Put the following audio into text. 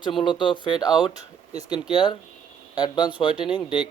হচ্ছে মূলত fade out skin care advance whitening day.